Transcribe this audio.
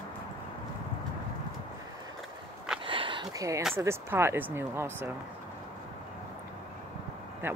Okay, and so this pot is new also. That